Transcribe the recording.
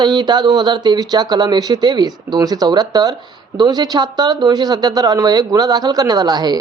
संहिता 2023च्या कलम 123, 274, 276, 277 अन्वये गुन्हा दाखल करण्यात आला आहे.